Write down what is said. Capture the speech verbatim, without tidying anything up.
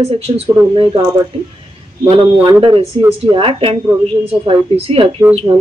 Sections కూడా ఉన్నాయి కాబట్టి మనము under S C S T Act and provisions of I P C accused.